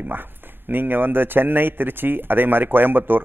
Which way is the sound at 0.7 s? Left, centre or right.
Right.